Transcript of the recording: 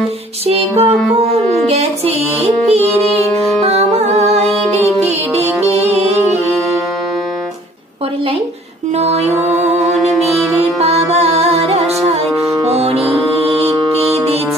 সে কখন গেছে ফিরে আমায় ডেকে ডেকে। পরের লাইন, নয়ন মেলে পাবার আশায় অনেক কেঁদেছি।